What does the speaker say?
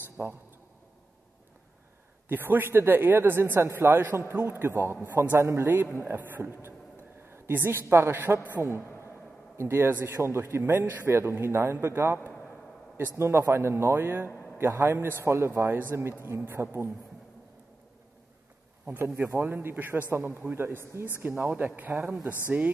Wort. Die Früchte der Erde sind sein Fleisch und Blut geworden, von seinem Leben erfüllt. Die sichtbare Schöpfung, in der er sich schon durch die Menschwerdung hineinbegab, ist nun auf eine neue, geheimnisvolle Weise mit ihm verbunden. Und wenn wir wollen, liebe Schwestern und Brüder, ist dies genau der Kern des Segens.